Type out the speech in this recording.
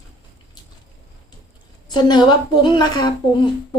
เสนอว่าปุ้มนะคะ ปุ้ม